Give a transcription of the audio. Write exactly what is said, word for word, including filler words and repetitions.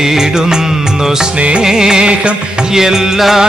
ഇടുന്നു സ്നേഹം എല്ലാ.